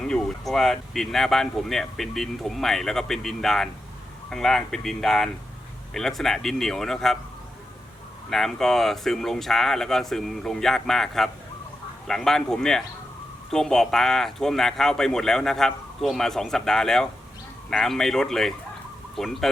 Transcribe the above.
อยู่ เพราะว่าดินหน้าบ้านผมเนี่ยเป็นดินถมใหม่แล้วก็เป็นดินดาน ข้างล่างเป็นดินดาน เป็นลักษณะดินเหนียวนะครับ น้ำก็ซึมลงช้าแล้วก็ซึมลงยากมากครับ หลังบ้านผมเนี่ย ท่วมบ่อปลาท่วมนาข้าวไปหมดแล้วนะครับ ท่วมมา2 สัปดาห์แล้ว น้ำไม่ลดเลย ฝนเติม